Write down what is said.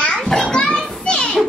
Now she gotta sing.